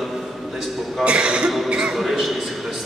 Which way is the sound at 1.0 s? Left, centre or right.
Centre.